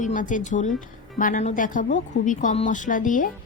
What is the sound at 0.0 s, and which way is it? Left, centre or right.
A woman's voice, left.